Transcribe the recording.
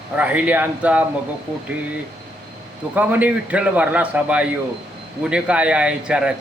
राहिले अंता मग कोठे. तुका म्हणे विठ्ठल भरला सभाय, उणे काय आहे.